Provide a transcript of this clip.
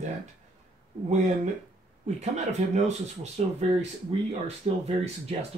That when we come out of hypnosis, we are still very suggestible.